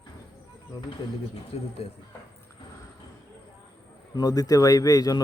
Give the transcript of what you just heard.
নদীতে লেগে ভিতরে দিতে আছি। নদীতে বাইবে এই জন্য।